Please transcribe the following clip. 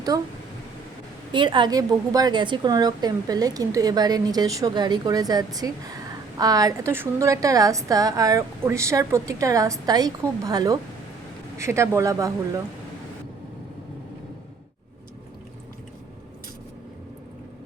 তো এর আগে বহুবার গেছি কোণার্ক টেম্পলে, কিন্তু এবারে নিজস্ব গাড়ি করে যাচ্ছি। আর এত সুন্দর একটা রাস্তা, আর উড়িষ্যার প্রত্যেকটা রাস্তাই খুব ভালো, সেটা বলা বাহুল্য।